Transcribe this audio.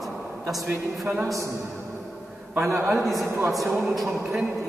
dass wir ihn verlassen werden, weil er all die Situationen schon kennt.